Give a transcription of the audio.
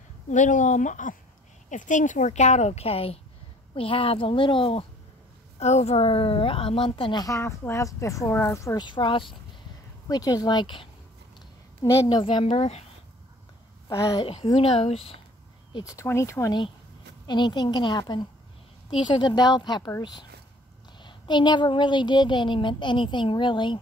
Little, if things work out okay, we have a little over a month and a half left before our first frost, which is like mid-November. But who knows? It's 2020. Anything can happen. These are the bell peppers. They never really did anything really.